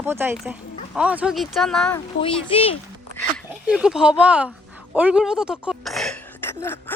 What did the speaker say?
보자 이제. 어, 저기 있잖아. 보이지? 이거 봐봐. 얼굴보다 더 커.